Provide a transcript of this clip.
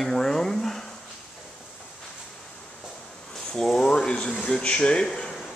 Room. Floor is in good shape.